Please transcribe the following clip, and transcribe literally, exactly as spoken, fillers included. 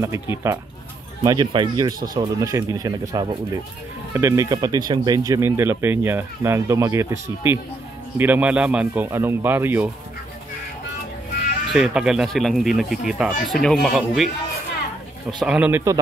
Nakikita. Imagine five years sa solo na siya, hindi na siya nag-asawa uli. And then may kapatid siyang Benjamin de la Peña ng Dumaguete City. Hindi lang malaman kung anong baryo kasi tagal na silang hindi nagkikita. At gusto niyo hong makauwi. So, sa ano nito,